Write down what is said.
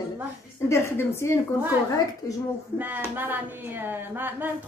ندير خدمتي، نكون correcte، je m'en fous. ما راني ما.